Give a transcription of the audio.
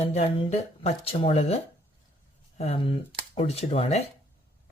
2 പച്ചമുളക് ഒടിച്ചിടുവാണേ.